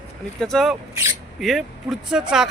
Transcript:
आणि त्याचं हे पुढचं चाक.